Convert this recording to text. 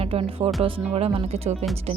ఫొటోస్ను కూడా మనకి చూపించడం.